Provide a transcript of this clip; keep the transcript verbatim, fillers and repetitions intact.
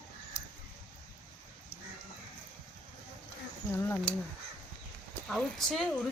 நல்லா மீன் அவிச்சு.